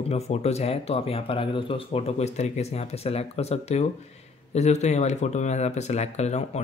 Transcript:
में फोटोज़ है तो आप यहाँ पर आके दोस्तों उस फोटो को इस तरीके से यहाँ पे सेलेक्ट कर सकते हो। जैसे दोस्तों ये वाली फ़ोटो मैं यहाँ पे सेलेक्ट कर रहा हूँ और।